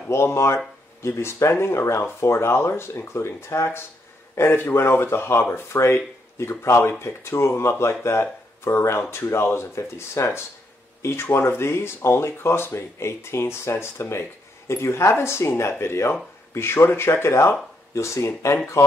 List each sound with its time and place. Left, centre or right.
0.1 s speech: left
4.4 s speech: left